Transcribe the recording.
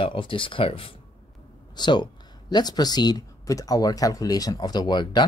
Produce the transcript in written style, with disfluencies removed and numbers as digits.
Of this curve. So let's proceed with our calculation of the work done.